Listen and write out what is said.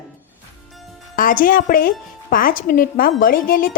આજે આપણે 5 મિનિટમાં બળી ગયેલી.